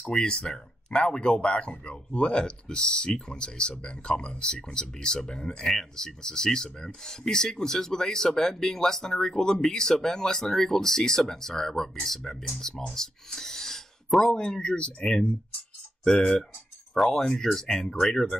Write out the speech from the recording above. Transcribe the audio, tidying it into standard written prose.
Squeeze theorem. Now we go back and we go, let the sequence A sub n, comma, sequence of B sub n, and the sequence of C sub n be sequences with A sub n being less than or equal to B sub n less than or equal to C sub n. Sorry, I wrote B sub n being the smallest. For all integers n, greater than